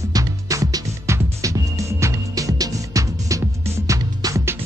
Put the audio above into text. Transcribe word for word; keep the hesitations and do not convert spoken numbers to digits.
(no speech)